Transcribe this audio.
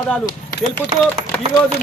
తెలుపుతూ ఈరోజు.